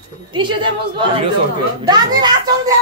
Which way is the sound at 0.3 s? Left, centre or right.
Centre.